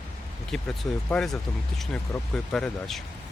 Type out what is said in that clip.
Який працює в парі з автоматичною коробкою передач.